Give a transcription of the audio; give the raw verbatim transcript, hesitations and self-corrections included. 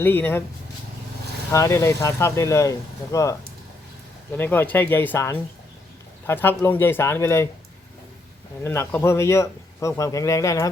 ลี่นะครับ ทาได้เลยทาทับได้เลย แล้วก็ จากนั้นก็ใช้ใยสาร ทาทับลงใยสารไปเลย น้ำหนักก็เพิ่มไม่เยอะเพิ่มความแข็งแรงได้นะครับ